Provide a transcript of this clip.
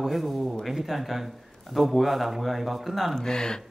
해도 MBTI는 그냥 너 뭐야 나 뭐야 이거 끝나는데.